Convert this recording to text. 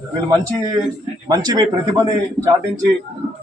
వీళ్ళు మంచి మంచి మీ ప్రతిభని చాటించి.